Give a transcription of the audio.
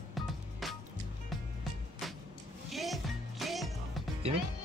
Ini?